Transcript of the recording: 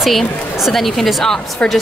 See, so then you can just opt for just